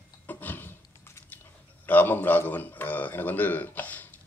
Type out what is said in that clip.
ராமம் ராகவன் எனக்கு வந்து.